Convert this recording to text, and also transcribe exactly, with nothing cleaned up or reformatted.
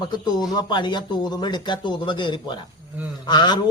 നമുക്ക് തോന്നുമ്പോ പണിയാ, തോന്നുമ്പോ എടുക്കാ, തോന്നുമ്പോ കേറി പോരാ. ആറ്.